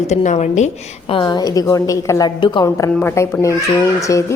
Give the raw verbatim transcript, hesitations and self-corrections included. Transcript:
వెళ్తున్నామండి. ఇదిగోండి, ఇక లడ్డు కౌంటర్ అనమాట ఇప్పుడు నేను చూపించేది.